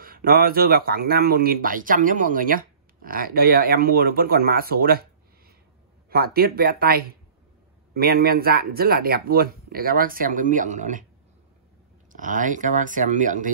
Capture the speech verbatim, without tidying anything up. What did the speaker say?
Nó rơi vào khoảng năm một nghìn bảy trăm nhé mọi người nhé. Đấy, đây là em mua nó vẫn còn mã số đây. Họa tiết vẽ tay, men men dạn rất là đẹp luôn. Để các bác xem cái miệng của nó này. Đấy, các bác xem miệng thấy.